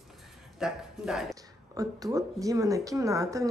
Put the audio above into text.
Так, далі. От тут Дімина кімната.